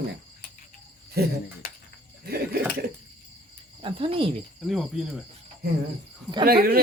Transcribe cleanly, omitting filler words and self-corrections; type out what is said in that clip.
อันเท่านี้วิ อันนี้หัวปีนี่ไหม อะไร